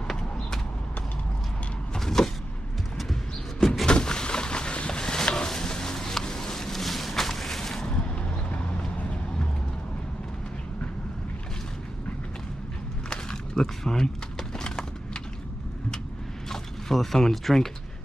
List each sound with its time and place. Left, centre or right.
2.0 s power windows: centre
3.0 s vehicle: centre
3.8 s a sound: left
13.6 s speech: centre
16.4 s mechanisms: centre